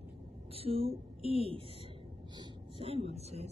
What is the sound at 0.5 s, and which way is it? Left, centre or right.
Speech, right.